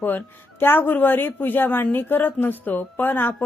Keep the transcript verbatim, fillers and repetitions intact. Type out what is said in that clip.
आपण त्या गुरुवारी पूजा मांडणी करत नसतो, पण आपण.